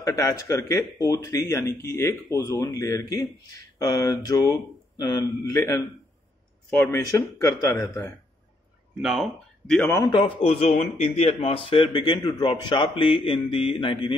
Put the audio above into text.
Attach करके O3 यानी कि एक ओजोन लेयर की जो फॉर्मेशन करता रहता है। Now the amount of ozone in the atmosphere began to drop sharply in the 1980s.